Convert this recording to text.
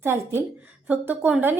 चालतील. फक्त कोंडा.